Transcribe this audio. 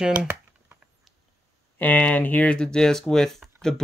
And here's the disc with the